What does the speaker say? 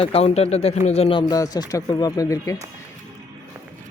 কাউন্টারটা দেখানোর জন্য আমরা চেষ্টা করব আপনাদেরকে।